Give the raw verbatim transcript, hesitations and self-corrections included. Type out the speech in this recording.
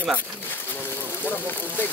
Mang.